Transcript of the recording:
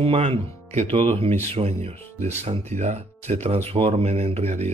Mano, que todos mis sueños de santidad se transformen en realidad.